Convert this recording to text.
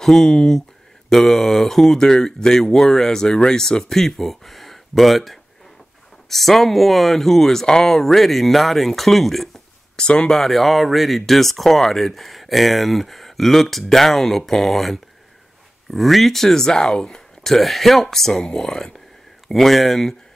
who they were as a race of people. But someone who is already not included, somebody already discarded and looked down upon, reaches out to help someone when